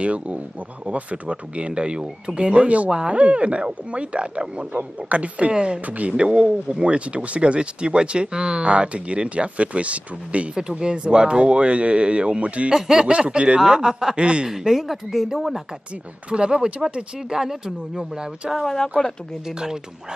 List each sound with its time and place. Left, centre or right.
0.0 s speech: right
2.9 s speech: centre
3.2 s speech: right
5.5 s speech: right
5.9 s speech: right
10.5 s speech: centre
12.7 s speech: centre
13.0 s speech: right
14.5 s speech: centre
16.3 s speech: right
18.7 s speech: centre
19.4 s speech: centre